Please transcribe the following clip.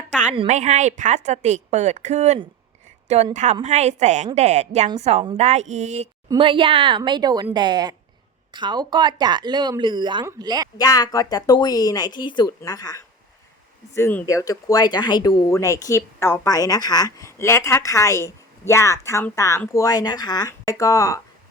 กันไม่ให้พลาสติกเปิดขึ้น จนทำให้แสงแดดยังส่องได้อีก เมื่อหญ้าไม่โดนแดด เขาก็จะเริ่มเหลืองและหญ้าก็จะตุ้ยในที่สุดนะคะ ซึ่งเดี๋ยวจะคุ้ยจะให้ดูในคลิปต่อไปนะคะ และถ้าใครอยากทำตามคุ้ยนะคะ ก็